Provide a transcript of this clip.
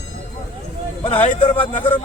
మన హైదరాబాద్ నగరం.